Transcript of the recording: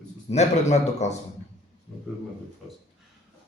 Не предмет доказування. Не предмет доказу.